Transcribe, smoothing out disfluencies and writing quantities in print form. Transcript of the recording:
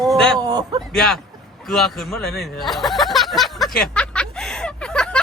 เด้เบียร์เกลือขึ้นหมดเลยนี่ เข้ม.